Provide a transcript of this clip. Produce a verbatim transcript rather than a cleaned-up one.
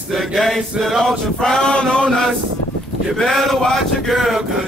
The gangster, don't you frown on us. You better watch your girl, cause